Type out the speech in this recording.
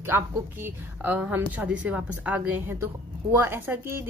आपको कि हम शादी से वापस आ गए हैं। तो हुआ ऐसा कि।